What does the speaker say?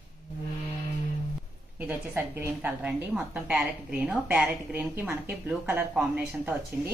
ఇది వచ్చేసరికి green colour అండి. మొత్తం parrot green. Parrot green కి మనకి blue colour combination తో వచ్చింది.